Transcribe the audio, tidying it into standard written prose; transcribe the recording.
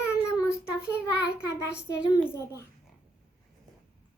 Mustafa ve Arkadaşları Müzede.